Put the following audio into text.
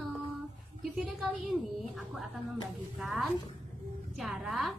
Di video kali ini aku akan membagikan cara